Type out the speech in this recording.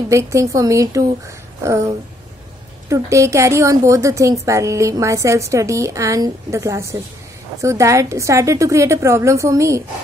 Big thing for me to carry on both the things parallelly, my self-study and the classes. So that started to create a problem for me.